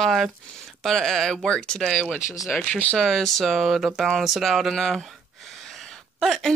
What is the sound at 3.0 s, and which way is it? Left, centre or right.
Speech, centre.